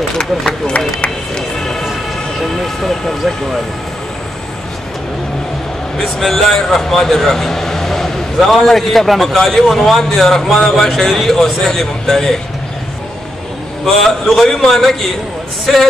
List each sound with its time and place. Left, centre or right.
0.5 s speech: centre
1.3 s music: centre
2.6 s speech: centre
5.9 s speech: centre
13.8 s speech: centre